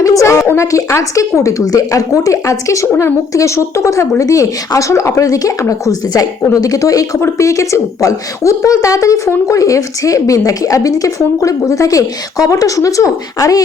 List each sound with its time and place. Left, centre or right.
0.0 s a woman's voice: left